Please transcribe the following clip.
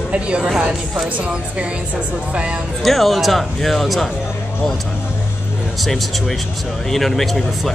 Have you ever had any personal experiences with fans? Yeah, all the time. Yeah, all the time. All the time. You know, same situation. So, you know, it makes me reflect.